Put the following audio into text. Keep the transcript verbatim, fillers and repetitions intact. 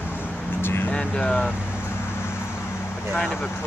And uh, a kind of a.